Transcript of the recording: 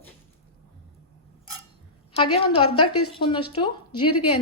ಹಾಗೆ ಒಂದು ಅರ್ಧ ಟೀ ಸ್ಪೂನ್ನಷ್ಟು ಜೀರಿಗೆ.